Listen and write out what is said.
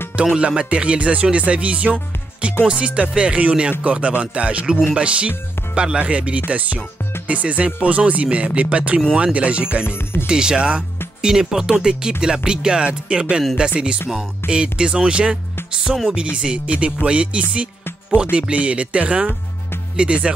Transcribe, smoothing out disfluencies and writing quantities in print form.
Dans la matérialisation de sa vision qui consiste à faire rayonner encore davantage Lubumbashi par la réhabilitation de ses imposants immeubles et patrimoine de la Gécamines. Déjà, une importante équipe de la brigade urbaine d'assainissement et des engins sont mobilisés et déployés ici pour déblayer les terrains, les désherbants.